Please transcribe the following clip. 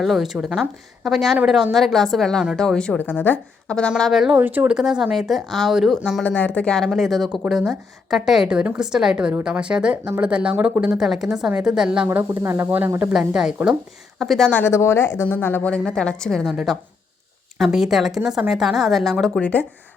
വെള്ളം ഒഴിച്ചു കൊടുക്കണം. അപ്പോൾ ഞാനിവിടെ ഒരു 1.5 ഗ്ലാസ് വെള്ളമാണ് കേട്ടോ ഒഴിച്ചു കൊടുക്കുന്നത്. അപ്പോൾ നമ്മൾ ആ വെള്ളം ഒഴിച്ചു കൊടുക്കുന്ന സമയത്ത് ആ ഒരു നമ്മൾ നേരത്തെ കാരമൽ ചെയ്തതൊക്കെ കൂടി ഒന്ന് കട്ടയായിട്ട് വരും, ക്രിസ്റ്റലായിട്ട് വരും കേട്ടോ. പക്ഷേ അത് നമ്മളിതെല്ലാം കൂടെ കൂടി ഒന്ന് തിളയ്ക്കുന്ന സമയത്ത് ഇതെല്ലാം കൂടെ കൂടി നല്ലപോലെ അങ്ങോട്ട് ബ്ലെൻഡ് ആയിക്കോളും. അപ്പോൾ ഇതാ നല്ലതുപോലെ ഇതൊന്ന് നല്ലപോലെ ഇങ്ങനെ തിളച്ച് വരുന്നുണ്ട് കേട്ടോ. അപ്പോൾ ഈ തിളയ്ക്കുന്ന സമയത്താണ് അതെല്ലാം കൂടെ കൂടിയിട്ട്